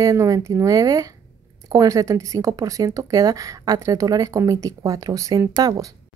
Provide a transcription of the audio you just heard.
99 con el 75% queda a 3 dólares con 24 centavos.